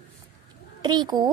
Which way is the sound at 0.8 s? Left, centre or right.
Centre.